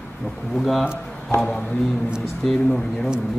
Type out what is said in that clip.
Ni ukuvuga haba muri minisiteri, ni urugero.